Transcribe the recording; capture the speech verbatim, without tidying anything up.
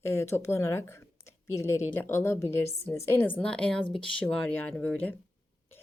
E, toplanarak birileriyle alabilirsiniz. En azından en az bir kişi var yani böyle.